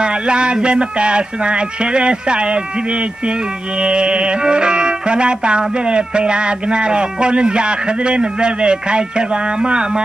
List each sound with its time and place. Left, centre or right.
0.0 s speech: right